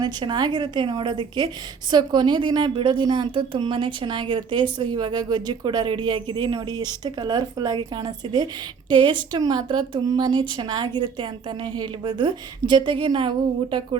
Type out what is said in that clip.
ಚೆನ್ನಾಗಿರುತ್ತೆ ನೋಡೋದಕ್ಕೆ. ಸೊ ಕೊನೆ ದಿನ ಬಿಡೋ ದಿನ ಅಂತೂ ತುಂಬಾ ಚೆನ್ನಾಗಿರುತ್ತೆ. ಸೊ ಇವಾಗ ಗೊಜ್ಜು ಕೂಡ ರೆಡಿಯಾಗಿದೆ ನೋಡಿ, ಎಷ್ಟು ಕಲರ್ಫುಲ್ಲಾಗಿ ಕಾಣಿಸ್ತಿದೆ. ಟೇಸ್ಟ್ ಮಾತ್ರ ತುಂಬಾ ಚೆನ್ನಾಗಿರುತ್ತೆ ಅಂತಲೇ ಹೇಳ್ಬೋದು. ಜೊತೆಗೆ ನಾವು ಊಟ ಕೂಡ.